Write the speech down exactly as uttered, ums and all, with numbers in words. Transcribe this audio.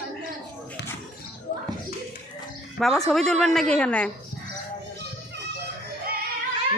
বাবা ছবি তুলবেন নাকি এখানে?